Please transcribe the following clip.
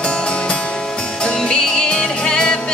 For me it happened.